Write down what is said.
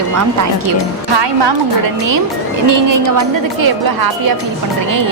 Ma'am, thank you. Hi ma'am, உங்களோட name, நீங்கள் இங்கே வந்ததுக்கு எவ்வளோ ஹாப்பியாக ஃபீல் பண்ணுறீங்க?